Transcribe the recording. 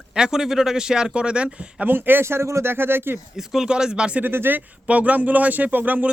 এখনই ভিডিওটাকে শেয়ার করে দেন। এবং এই শাড়িগুলো দেখা যায় কি স্কুল কলেজ ভার্সিটিতে যে প্রোগ্রামগুলো হয় সেই প্রোগ্রামগুলো।